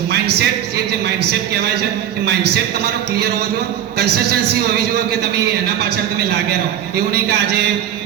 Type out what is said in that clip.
Mindset, એક જે mindset કહેવાય છે, એ માઇન્ડસેટ તમારો ક્લિયર હોવો જોઈએ. કન્સિસ્ટન્સી હોવી જોઈએ કે તમે એના પાછળ તમે લાગ્યા રહો. એવું નહીં કે આજે.